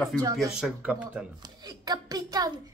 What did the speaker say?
Trafił pierwszego kapitana. Kapitan.